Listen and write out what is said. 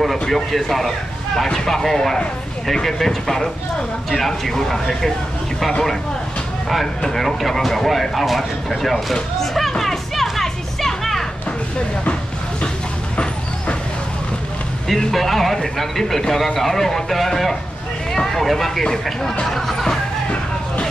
了，不用介绍了，来100块我来，下斤买100了，一人一份啊，下斤100块来。啊，两个拢翘工共我的阿华田车车有倒。上啊上啊是上啊！恁无阿华田人，恁就超工共我拢我倒来了，我嫌仔计着。